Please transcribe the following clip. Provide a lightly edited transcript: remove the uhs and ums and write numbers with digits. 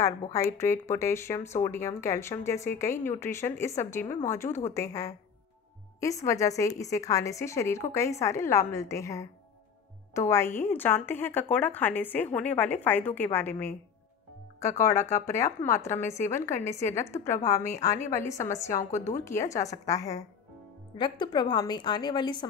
Carbohydrate, potassium, sodium, calcium जैसे कई nutrition इस सब्जी में मौजूद होते हैं। इस वजह से इसे खाने से शरीर को कई सारे लाभ मिलते हैं। तो आइए जानते हैं ककोड़ा खाने से होने वाले फ़ायदों के बारे में। ककौड़ा का पर्याप्त मात्रा में सेवन करने से रक्त प्रवाह में आने वाली समस्याओं को दूर किया जा सकता है। रक्त प्रवाह में आने वाली